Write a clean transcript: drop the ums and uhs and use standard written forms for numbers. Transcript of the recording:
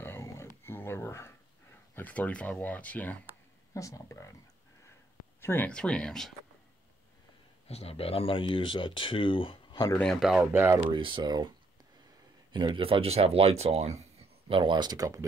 A little over like 35 watts. Yeah, that's not bad. 3 amps. That's not bad. I'm going to use a 200 amp hour battery, so you know, if I just have lights on, that'll last a couple days.